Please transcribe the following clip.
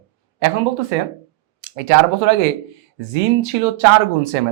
এখন বলতেছে এই 4 বছর আগে জিম ছিল 4 গুণ স্যামের।